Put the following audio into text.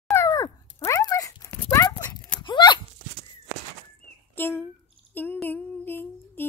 Ding, ding, ding, ding, ding.